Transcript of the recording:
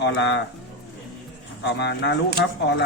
อลา ต่อมานารุครับออลา